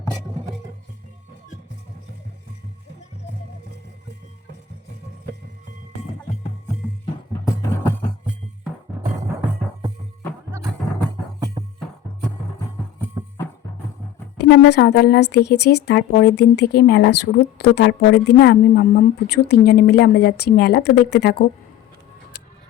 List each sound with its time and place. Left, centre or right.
7.0 s music: centre
14.4 s speech: left